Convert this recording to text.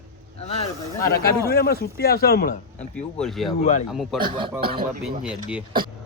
આ રકાબી જોઈએ, હમણાં સુટ્ટી આવશે હમણાં. આમ પીવું પડશે આપણે. વાળી. અમુક પટુ આપણા ઘણું પીને હેડીએ.